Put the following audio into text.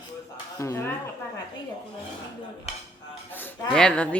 တဲသးသံ